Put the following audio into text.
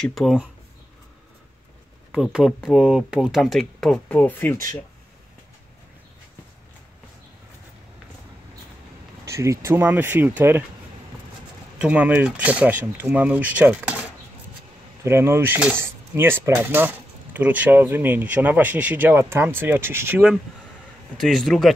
Po tamtej, po filtrze. Czyli tu mamy filtr, tu mamy, przepraszam, tu mamy uszczelkę, która no już jest niesprawna, którą trzeba wymienić. Ona właśnie siedziała tam, co ja czyściłem. To jest druga.